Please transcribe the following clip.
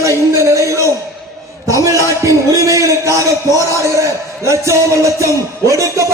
இந்த நிலையிலும் தமிழ்நாட்டின் உரிமைகளுக்காக போராடுகிற லட்சம் லட்சம் ஒடுக்கப்பட்ட.